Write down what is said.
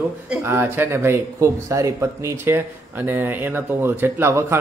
આ છે ને ભાઈ ખૂબ સારી પત્ની છે અને એના તો જેટલા વખાણ.